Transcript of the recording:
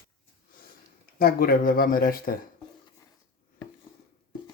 Na górę wlewamy resztę.